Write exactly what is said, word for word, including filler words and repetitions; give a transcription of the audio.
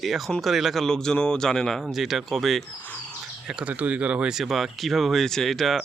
এখনকার এলাকার লোকজনও জানে না যে এটা কবে এক কথায় তৈরি করা হয়েছে বা কীভাবে হয়েছে এটা।